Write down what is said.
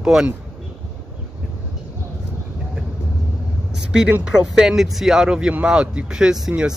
On spitting profanity out of your mouth, you're cursing.